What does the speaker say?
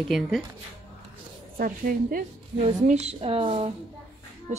Endi. Zarfa endi. Yozmiş.